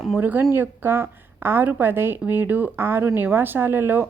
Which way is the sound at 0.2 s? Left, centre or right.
Right.